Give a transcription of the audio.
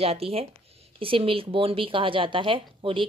जाती है। इसे मिल्क बोन भी कहा जाता है और ये।